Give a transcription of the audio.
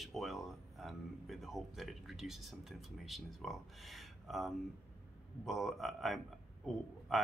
Oil with the hope that it reduces some of the inflammation as well. Well, I